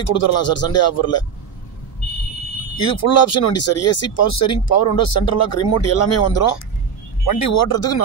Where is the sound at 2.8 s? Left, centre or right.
Left.